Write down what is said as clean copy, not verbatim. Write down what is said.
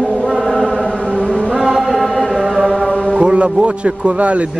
Con la voce corale di